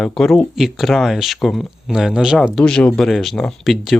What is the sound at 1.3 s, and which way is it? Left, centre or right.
Speech, centre.